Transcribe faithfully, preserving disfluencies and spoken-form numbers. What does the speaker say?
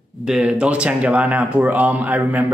The Dolce and Gabbana Pour Homme, I remember.